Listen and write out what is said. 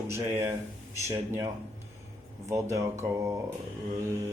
Grzeje średnio wodę około.